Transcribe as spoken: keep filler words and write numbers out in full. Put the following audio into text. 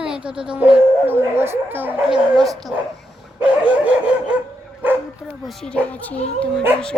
ને તો તો તમને એટલો મસ્ત, એટલે મસ્ત કૂતરા ભસી રહ્યા છે, તમે જોઈ શકો.